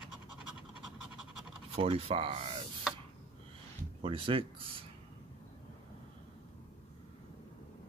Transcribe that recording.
45, 46.